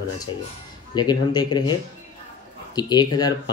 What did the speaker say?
होना चाहिए। लेकिन हम देख रहे हैं कि 1000।